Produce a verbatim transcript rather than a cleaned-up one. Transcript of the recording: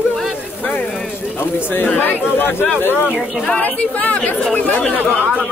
I'm be saying, watch out, bro. Nah, that's E five. That's what we waiting on.